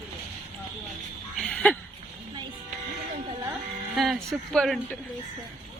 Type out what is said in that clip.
Super ಉಂಟು.